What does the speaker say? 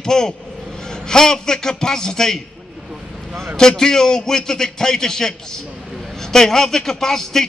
People have the capacity to deal with the dictatorships. They have the capacity.